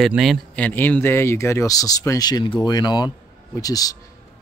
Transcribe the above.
And in there you got your suspension going on, which is